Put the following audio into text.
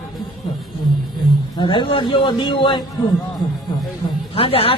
રવિવાર જેવો દી હોય, સાંજે.